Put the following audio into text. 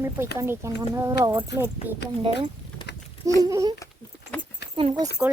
നമ്മൾ പോയിക്കൊണ്ടിരിക്കുകയാണ്. നമ്മൾ റോഡിലെത്തിയിട്ടുണ്ട്. നമുക്ക് സ്കൂളിൽ.